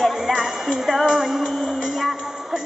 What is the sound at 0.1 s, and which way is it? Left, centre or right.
Music, centre.